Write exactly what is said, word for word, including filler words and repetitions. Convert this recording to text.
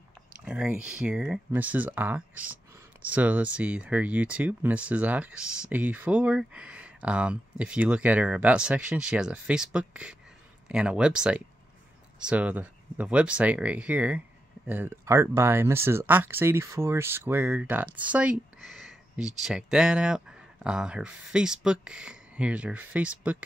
Right here, Missus Ox. So let's see, her YouTube, Missus Ox eighty-four. Um, if you look at her about section, she has a Facebook and a website. So the, the website right here is art by Missus Ox eighty-four square dot site. You check that out. Uh, her Facebook, here's her Facebook.